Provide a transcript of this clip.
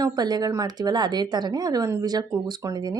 ನಾವು ಪಲ್ಯಗಳು ಮಾಡ್ತೀವಲ್ಲ ಅದೇ ಥರನೇ ಅದು ಒಂದು ವಿಜಲ್ ಕೂಗಿಸ್ಕೊಂಡಿದ್ದೀನಿ.